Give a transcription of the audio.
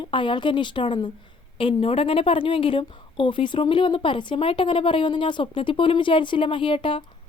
അയാൾക്ക് എന്നെ ഇഷ്ടമാണെന്ന്. എന്നോടങ്ങനെ പറഞ്ഞുവെങ്കിലും ഓഫീസ് റൂമിൽ വന്ന് പരസ്യമായിട്ട് അങ്ങനെ പറയുമെന്ന് ഞാൻ സ്വപ്നത്തിൽ പോലും വിചാരിച്ചില്ല മഹിയേട്ടാ.